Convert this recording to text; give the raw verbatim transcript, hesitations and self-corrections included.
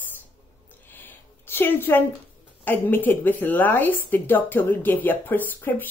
Children admitted with lice, the doctor will give you a prescription.